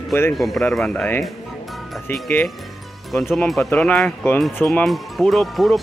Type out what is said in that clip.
Pueden comprar, banda, ¿eh? Así que consuman Patrona, consuman puro, puro.